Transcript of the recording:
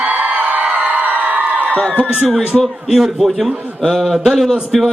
Так, поки що вийшло. Ігор потім. Далі у нас співає.